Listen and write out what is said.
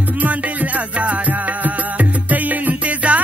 من دل آزارا، تئی انتظار۔